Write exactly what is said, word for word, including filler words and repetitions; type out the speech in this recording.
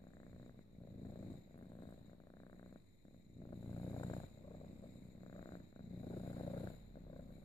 (no speech)